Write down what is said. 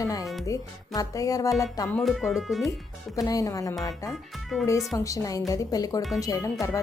అయింది. మా అత్తయ్య గారు వాళ్ళ తమ్ముడు కొడుకుది ఉపనయనం అన్నమాట. 2 డేస్ ఫంక్షన్ అయింది అది. పెళ్లి కొడుకుని చేయడం, తర్వాత.